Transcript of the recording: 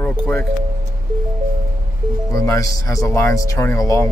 Real quick. Really nice, has the lines turning along.